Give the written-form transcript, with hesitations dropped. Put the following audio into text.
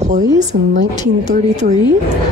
Employees in 1933.